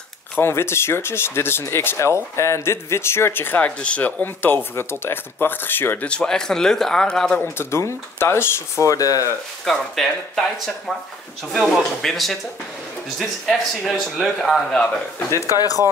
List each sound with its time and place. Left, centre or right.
0.4 s speech: left
6.0 s speech: centre
7.5 s speech: left
9.7 s speech: centre
11.7 s speech: centre
15.3 s speech: left